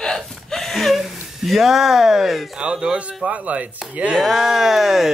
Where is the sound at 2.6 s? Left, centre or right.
Centre.